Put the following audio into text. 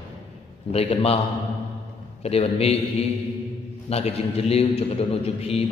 Hynrei kynmaw, ka dei ban mih hi na ka jingjylliew jong ka dohnud jong phi.